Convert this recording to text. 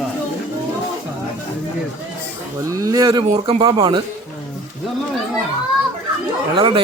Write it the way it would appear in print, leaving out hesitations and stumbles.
വലിയൊരു മൂർഖൻ പാമ്പാണ്. വളരെ.